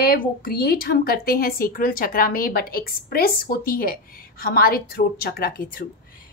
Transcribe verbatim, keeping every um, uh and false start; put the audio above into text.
वो क्रिएट हम करते हैं सेक्रल चक्रा में, बट एक्सप्रेस होती है हमारे थ्रोट चक्रा के थ्रू।